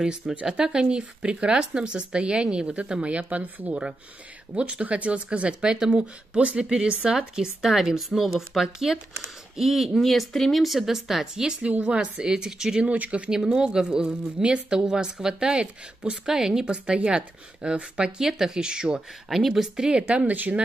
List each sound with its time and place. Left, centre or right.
0.0 s speech: centre
11.7 s speech: right
12.2 s speech: centre
12.9 s speech: right
13.3 s speech: centre
19.2 s speech: centre
19.9 s speech: centre
20.2 s speech: right